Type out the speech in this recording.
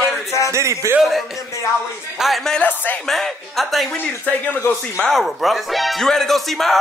Did he build it? All right, man, let's see, man. I think we need to take him to go see Myra, bro. You ready to go see Myra?